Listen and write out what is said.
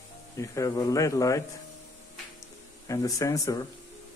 You have a LED light and a sensor.